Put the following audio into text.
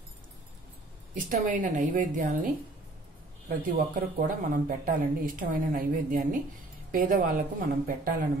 ఇష్టమైన నైవేద్యాల్ని ప్రతి ఒక్కరు కూడా మనం పెట్టాలండి. ఇష్టమైన నైవేద్యాన్ని పేదవాళ్లకు మనం పెట్టాలన్నమాట.